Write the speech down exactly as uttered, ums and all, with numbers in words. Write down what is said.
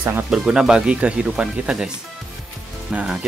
Sangat berguna bagi kehidupan kita guys. Nah,